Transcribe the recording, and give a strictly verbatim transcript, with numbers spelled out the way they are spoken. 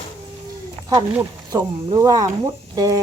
ขันหมุดสมหรือว่ามุดแด